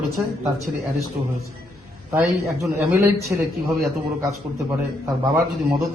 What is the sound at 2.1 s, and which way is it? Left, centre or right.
A man's voice, centre.